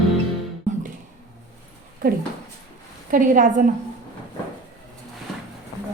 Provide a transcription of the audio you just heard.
కడిగి కడిగి రాజన్న.